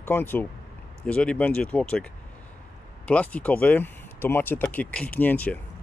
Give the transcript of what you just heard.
Końcu, jeżeli będzie tłoczek plastikowy, to macie takie kliknięcie.